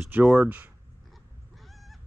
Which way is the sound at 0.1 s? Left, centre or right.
Right.